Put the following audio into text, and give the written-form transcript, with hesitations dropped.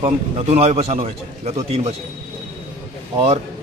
Pump নতুনভাবে বসানো হয়েছে গত 3 বছর। আর।